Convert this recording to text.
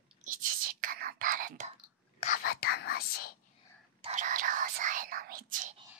イチジクのタルト、カブトムシ、トロローザへの道。